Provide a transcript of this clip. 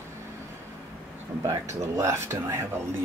I'm back to the left, and I have a